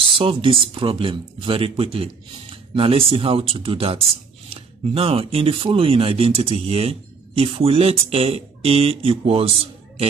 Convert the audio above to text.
Solve this problem very quickly. Now let's see how to do that. Now in the following identity here, if we let A equals